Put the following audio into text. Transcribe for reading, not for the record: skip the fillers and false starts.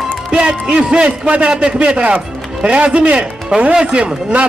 5,6 квадратных метров. Размер 8 на